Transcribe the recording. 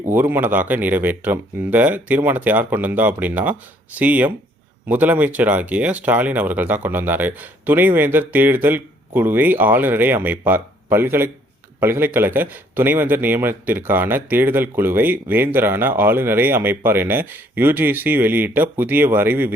ஒருமனதாக நிறைவேற்றும். இந்த தீர்மானத்தை யார் கொண்டு வந்தா அப்படின்னா சிஎம் முதலமைச்சராகிய ஸ்டாலின் அவர்கள் தான் கொண்டு வந்தார். துணைவேந்தர் தேர்தல் குழுவை ஆளுநரே அமைப்பார். பல்கலைக்கழக துணைவேந்தர் நியமனத்திற்கான தேடுதல் குழுவை வேந்தரான ஆளுநரே அமைப்பார் என யுஜிசி வெளியிட்ட புதிய வரைவு.